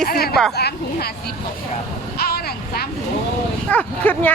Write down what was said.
10บ่ สามถุง50เอาอันนั้นสามถุง อ้าวขึ้นย